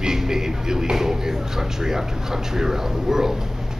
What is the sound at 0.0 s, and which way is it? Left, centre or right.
A man's voice, centre.